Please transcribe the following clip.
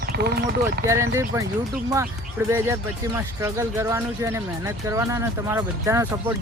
થોડું મોટું અત્યારે નથી, પણ યુટ્યુબમાં આપણે 2025માં સ્ટ્રગલ કરવાનું છે અને મહેનત કરવાના અને તમારા બધાનો સપોર્ટ.